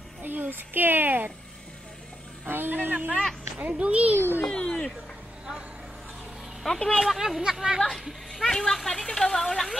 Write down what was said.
Ayo, skate. Ayo. Ada apa? Ada duit. Nanti mah iwaknya banyak, Mak. Iwak tadi dibawa ulangnya.